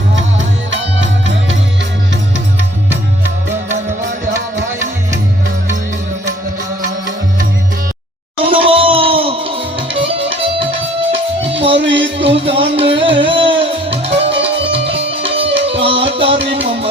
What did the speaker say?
મરી તું જાને તારી.